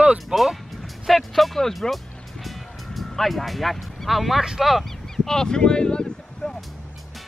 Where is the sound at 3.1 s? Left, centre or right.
Centre.